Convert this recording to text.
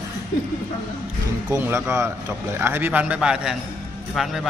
กินกุ้งแล้วก็จบเลยอ่ะให้พี่พันธ์ bye bye แทนพี่พันธ์ bye bye.